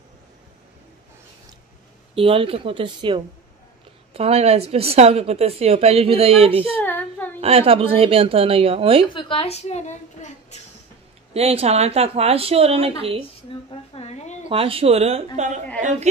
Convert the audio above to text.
E olha o que aconteceu. Fala aí, guys, pessoal, o que aconteceu. Pede ajuda a eles. Ah, tá a blusa arrebentando aí, ó. Oi? Eu fui quase chorando pra tu. Gente, a Lari tá quase chorando aqui. Não, pra falar. Quase chorando. Tá... É o quê?